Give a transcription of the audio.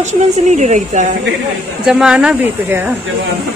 लक्ष्मण से नहीं डराता, जमाना बीत गया।